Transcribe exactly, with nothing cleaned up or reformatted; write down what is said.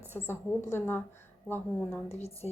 Це загублена лагуна. Дивіться,